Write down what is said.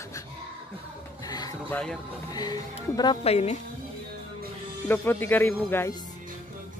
Suruh bayar. Berapa ini? 23.000 guys.